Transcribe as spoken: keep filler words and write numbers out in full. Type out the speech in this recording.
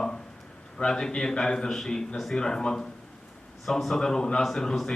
ರಾಜಕೀಯ ಕಾರ್ಯದರ್ಶಿ ನಸೀರ್ ಅಹಮದ್, ಸಂಸದರು ನಾಸಿರ್ ಹುಸೇನ್.